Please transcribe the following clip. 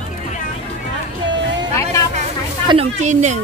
ขนมจีนหนึ่ง